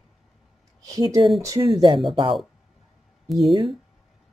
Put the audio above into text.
hidden to them about you.